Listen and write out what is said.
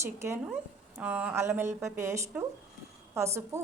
Chicken, అల్లం వెల్లిపాయ paste, పసుపు.